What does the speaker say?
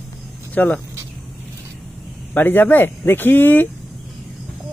চলো বাড়ি যাবে দেখি।